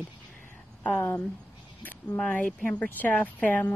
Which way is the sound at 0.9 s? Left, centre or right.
Left.